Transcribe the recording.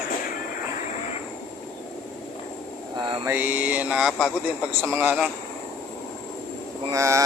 May nakapagod din pag sa mga ano, sa mga